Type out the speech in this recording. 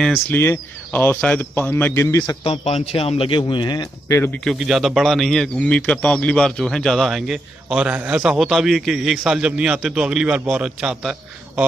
हैं इसलिए, और शायद मैं गिन भी सकता हूँ 5-6 आम लगे हुए हैं। पेड़ भी क्योंकि ज़्यादा बड़ा नहीं है, उम्मीद करता हूँ अगली बार जो है ज़्यादा आएंगे। और ऐसा होता भी है कि एक साल जब नहीं आते तो अगली बार बहुत अच्छा आता है। और।